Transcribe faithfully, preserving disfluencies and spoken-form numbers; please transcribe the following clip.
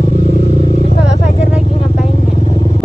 Mas Bapak Fajar lagi ngapain ya?